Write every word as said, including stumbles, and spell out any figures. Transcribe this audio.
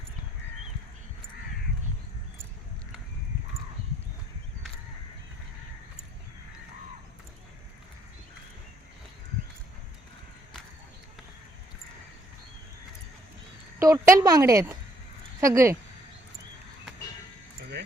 Total बांगडे आहेत सगळे. सगळे.